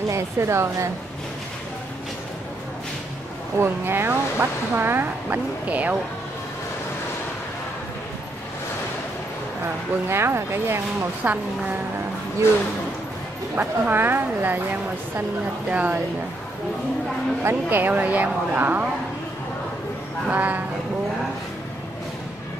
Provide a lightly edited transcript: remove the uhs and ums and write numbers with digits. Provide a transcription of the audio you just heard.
Nè, sơ đồ nè, quần áo, bách hóa, bánh kẹo. Quần áo là cái gian màu xanh dương, bách hóa là gian màu xanh trời nè, bánh kẹo là gian màu đỏ. 3, 4.